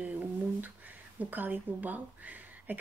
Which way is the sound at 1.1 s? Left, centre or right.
Right.